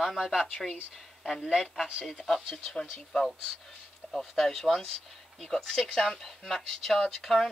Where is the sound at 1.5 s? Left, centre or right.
Centre.